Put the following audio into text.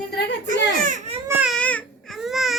ನಿಂದ್ರಾಗ ಹಚ್ಚಲ.